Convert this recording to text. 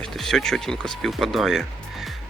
Все чотенько співпадає.